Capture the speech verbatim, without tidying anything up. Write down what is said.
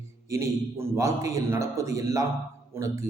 இனி உன் வாழ்க்கையில் நடப்பது எல்லாம் உனக்கு.